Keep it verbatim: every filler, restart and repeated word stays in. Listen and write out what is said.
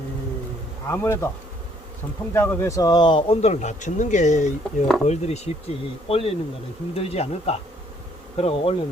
아무래도 선풍 작업에서 온도를 낮추는 게 벌들이 쉽지 올리는 거는 힘들지 않을까. 그러고 올리는.